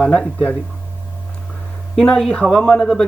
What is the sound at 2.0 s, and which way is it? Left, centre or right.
Speech, centre.